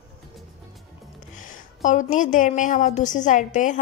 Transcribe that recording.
और उतनी देर में हम अब दूसरी साइड पे।